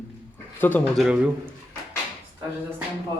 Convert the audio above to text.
Kto to młody robił? Starzy zastępowi.